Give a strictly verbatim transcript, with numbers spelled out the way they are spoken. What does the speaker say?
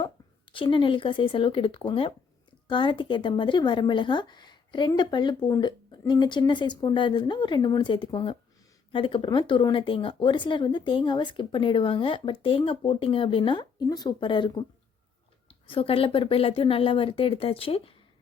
சின்ன நெல்லிக்காய் சைஸ் அளவுக்கு எடுத்துக்கோங்க. காரத்துக்கு ஏற்ற மாதிரி வரமிளகாய், ரெண்டு பல்லு பூண்டு. நீங்கள் சின்ன சைஸ் பூண்டாக இருந்ததுன்னா ஒரு ரெண்டு மூணு சேர்த்துக்கோங்க. அதுக்கப்புறமா துருவன தேங்காய். ஒரு சிலர் வந்து தேங்காவை ஸ்கிப் பண்ணிவிடுவாங்க. பட் தேங்காய் போட்டிங்க அப்படின்னா இன்னும் சூப்பராக இருக்கும். ஸோ கடலைப்பருப்பு எல்லாத்தையும் நல்லா வறுத்து எடுத்தாச்சு.